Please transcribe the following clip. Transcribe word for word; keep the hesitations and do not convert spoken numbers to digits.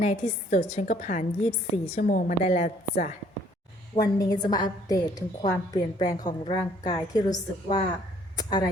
ในที่สุดฉันก็ผ่าน ยี่สิบสี่ ชั่วโมงมาได้แล้วจ้ะ วันนี้จะมาอัปเดตถึงความเปลี่ยนแปลงของร่างกายที่รู้สึกว่าอะไร